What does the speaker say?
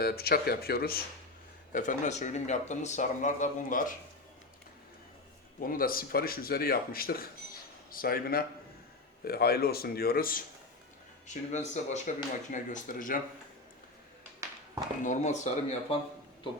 Bıçak yapıyoruz. Efendime söyleyeyim, yaptığımız sarımlar da bunlar. Bunu da sipariş üzeri yapmıştık. Sahibine hayırlı olsun diyoruz. Şimdi ben size başka bir makine göstereceğim. Normal sarım yapan.